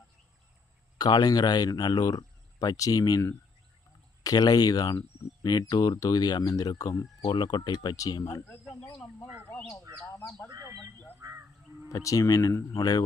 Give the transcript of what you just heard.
காளிங்கராயநல்லூர் பச்சையம்மன் கிளை தான் மேட்டூர் தொகுதி அமைந்திருக்கும் பொருளக்கோட்டை பச்சையம்மன். பச்சையம்மனின் நுழைவு.